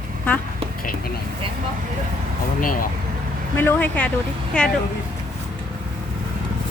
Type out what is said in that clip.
ฮะ แข็งไปหน่อย เอาวันนี้เหรอ ไม่รู้ให้แคร์ดูดิ แคร์ดู